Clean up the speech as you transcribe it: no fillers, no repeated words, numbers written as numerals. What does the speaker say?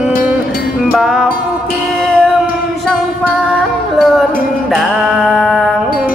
Bảo kiếm săn phán lên đàn.